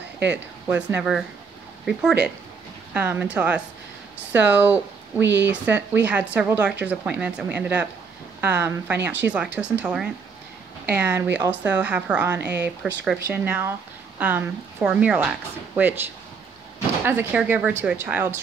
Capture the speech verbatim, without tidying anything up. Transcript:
It was never reported um, until us. So we sent, we had several doctor's appointments, and we ended up um, finding out she's lactose intolerant. And we also have her on a prescription now um, for Miralax, which as a caregiver to a child